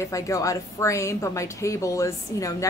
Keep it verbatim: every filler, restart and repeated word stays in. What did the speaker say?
If I go out of frame, but my table is, you know, next